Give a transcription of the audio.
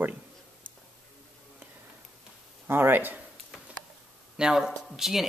All right. Now, G and